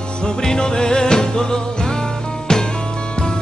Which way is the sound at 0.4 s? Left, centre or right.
Left.